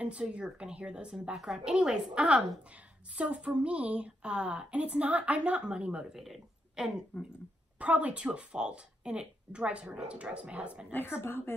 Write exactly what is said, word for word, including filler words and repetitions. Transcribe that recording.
And so you're gonna hear those in the background. Anyways, um, so for me, uh, and it's not, I'm not money motivated, and Mm-hmm. probably to a fault, and it drives her nuts. It drives my husband nuts. Like her bow.